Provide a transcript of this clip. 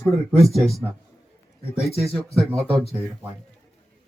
కూడా రిక్వెస్ట్ చేసిన, మీరు దయచేసి ఒకసారి నోట్ డౌన్ చేయండి పాయింట్.